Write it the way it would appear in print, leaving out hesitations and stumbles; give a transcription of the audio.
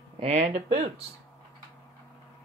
And the boots.